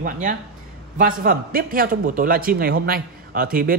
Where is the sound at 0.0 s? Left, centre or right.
Right.